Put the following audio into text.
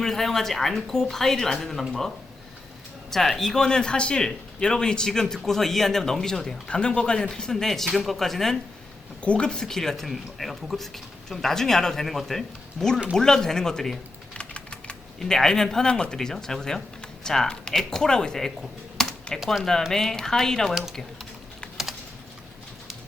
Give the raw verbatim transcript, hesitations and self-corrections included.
을 사용하지 않고 파일을 만드는 방법. 자, 이거는 사실 여러분이 지금 듣고서 이해 안 되면 넘기셔도 돼요. 방금 것까지는 필수인데 지금 것까지는 고급 스킬 같은, 애가 고급 스킬. 좀 나중에 알아도 되는 것들, 몰, 몰라도 되는 것들이에요. 근데 알면 편한 것들이죠. 잘 보세요. 자, 에코라고 있어요. echo. Echo 한 다음에 hi라고 해볼게요.